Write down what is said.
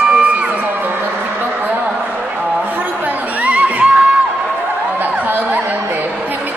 볼 수 있어서 너무 기뻤고요. 하루빨리 다음에는 네, 팬미팅.